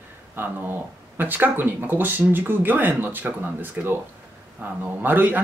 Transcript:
近くに、ここ新宿御苑の近くなんですけど、丸い。